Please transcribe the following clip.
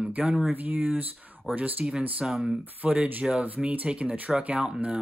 Gun reviews, or just even some footage of me taking the truck out in the